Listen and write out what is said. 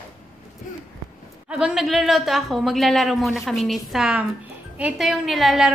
Habang nagluluto ako, maglalaro muna kami ni Sam. Ito yung nilalaro.